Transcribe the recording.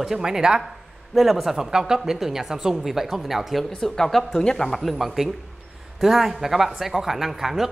Chiếc máy này đã. Đây là một sản phẩm cao cấp đến từ nhà Samsung, vì vậy không thể nào thiếu những cái sự cao cấp. Thứ nhất là mặt lưng bằng kính. Thứ hai là các bạn sẽ có khả năng kháng nước.